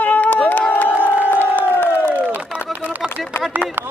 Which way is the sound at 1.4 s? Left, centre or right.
Left.